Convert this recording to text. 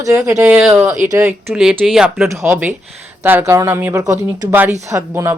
যাই হোক, এটা একটু লেটেই আপলোড হবে, তার কারণ আমি আবার কদিন একটু বাড়ি থাকবো না।